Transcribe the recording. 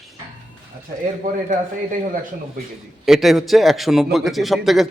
আচ্ছা, এরপরে এটা আছে, এটাই হলো 190 কেজি। এটাই হচ্ছে 190 কেজি, সব থেকে।